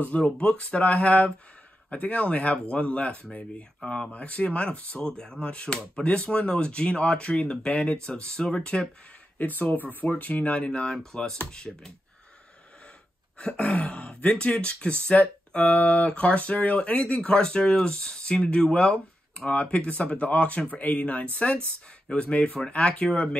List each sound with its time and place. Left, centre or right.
0.0 s speech: left
9.4 s speech: left; by 11.9 s centre
13.4 s speech: centre